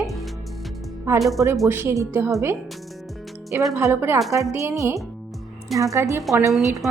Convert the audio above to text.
ভালো করে বসিয়ে দিতে হবে। এবার ভালো করে আকার দিয়ে নিয়ে ঢাকা দিয়ে 15 মিনিট।